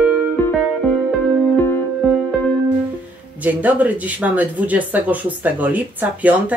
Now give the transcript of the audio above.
Dzień dobry, dziś mamy 26 lipca, piątek.